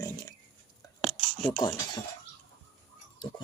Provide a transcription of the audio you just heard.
เนี่ย ดูก่อนนะครับ ดูก่อน